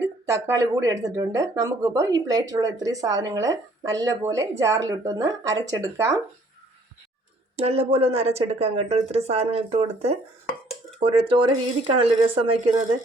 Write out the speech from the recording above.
തക്കാളി കൂടി എടുത്തിട്ടുണ്ട്. നമുക്കിപ്പോൾ ഈ പ്ലേറ്റിലുള്ള ഇത്രയും സാധനങ്ങൾ നല്ലപോലെ ജാറിലിട്ടൊന്ന് അരച്ചെടുക്കാം. നല്ലപോലെ ഒന്ന് അരച്ചെടുക്കാം കേട്ടോ. ഇത്രയും സാധനങ്ങൾ ഇട്ട് കൊടുത്ത് ഓരോരുത്തർ ഓരോ രീതിക്കാണല്ലോ രസം വയ്ക്കുന്നത്.